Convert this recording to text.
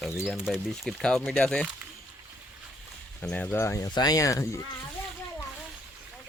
તો વિયાનભાઈ બિસ્કિટ ખાવા માંડ્યા છે અને જો અહીંયા સાયા.